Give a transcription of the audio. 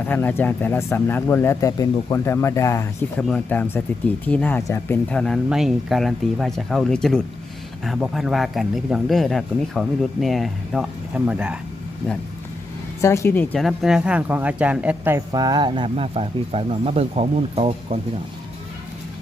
ท่านอาจารย์แต่ละสำนักล้วนแล้วแต่เป็นบุคคลธรรมดา คิดคำนวณตามสถิติที่น่าจะเป็นเท่านั้น ไม่การันตีว่าจะเข้าหรือจะหลุด บ่พันว่ากันเด้อพี่น้องเด้อนะครับ ก็มีเข้ามีหลุดแน่เนาะ ธรรมดานั่น สำหรับคลิปนี้จะนำแนวทางของอาจารย์แอดใต้ฟ้านะครับ มาฝากพี่ฝากน้อง มาเบิ่งข้อมูลเก่าก่อนพี่น้อง